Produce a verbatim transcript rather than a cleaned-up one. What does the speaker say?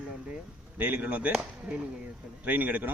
வந்து daily ground வந்து training எடுக்கணும். ட்ரைனிங் எடுக்கணும்.